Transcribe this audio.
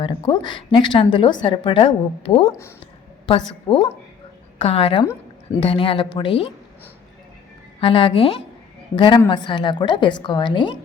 వరకు. నెక్స్ట్ అందులో సరిపడా ఉప్పు, పసుపు, కారం, ధనియాల పొడి, అలాగే గరం మసాలా కూడా వేసుకోవాలి.